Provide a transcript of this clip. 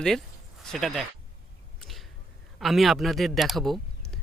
সেটা দেখ, আমি আপনাদের দেখাবো।